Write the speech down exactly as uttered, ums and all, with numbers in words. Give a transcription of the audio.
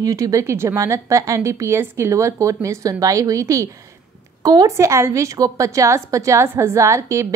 YouTuber की जमानत पर N D P S की लोअर कोर्ट में सुनवाई हुई थी। कोर्ट से एल्विश को पचास पचास हजार के।